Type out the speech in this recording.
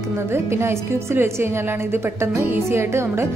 പിന്നെ ഐസ് ക്യൂബ്സിൽ വെച്ച് കഴിഞ്ഞാലാണ് ഇത് പെട്ടെന്ന് ഈസി ആയിട്ട് നമ്മുടെ